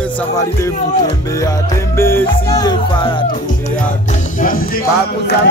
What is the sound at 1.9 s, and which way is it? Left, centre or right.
Music, centre.